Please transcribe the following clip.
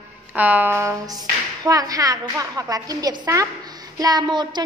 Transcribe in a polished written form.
Hoàng hạc đúng không ạ? Hoặc là kim điệp sáp là một trong.